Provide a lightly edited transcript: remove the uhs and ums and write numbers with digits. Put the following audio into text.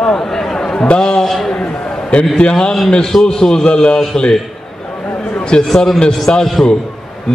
دا امتحان مې څو څو ځله اخلې چې سر مې ستا شو.